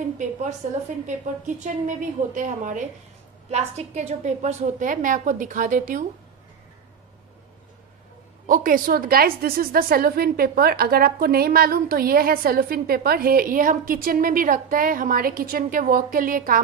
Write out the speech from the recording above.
Paper, cellophane paper kitchen में भी होते हैं हमारे, प्लास्टिक के जो पेपर्स होते हैं, मैं आपको दिखा देती हूँ। Okay so guys, this is the cellophane paper. अगर आपको नहीं मालूम तो ये है सेलोफिन पेपर। ये हम किचन में भी रखते हैं, हमारे किचन के वर्क के लिए काम।